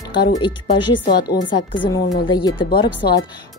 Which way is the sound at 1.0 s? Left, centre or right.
Left.